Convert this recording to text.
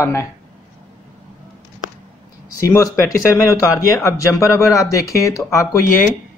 है। CMOS battery cell मैंने उतार दिया। अब जंपर अगर आप देखें तो आपको ये